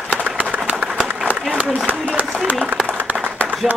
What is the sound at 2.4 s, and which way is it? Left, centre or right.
Speech, right.